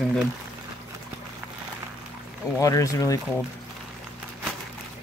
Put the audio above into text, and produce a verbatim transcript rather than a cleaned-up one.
Good. The water is really cold.